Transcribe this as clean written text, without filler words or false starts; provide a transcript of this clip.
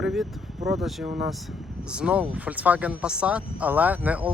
Привіт! В продажі у нас знову Volkswagen Passat, але не.